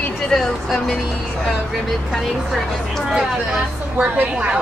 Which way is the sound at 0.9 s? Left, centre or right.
Centre.